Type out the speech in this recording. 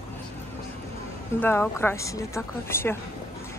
Да, украсили так вообще.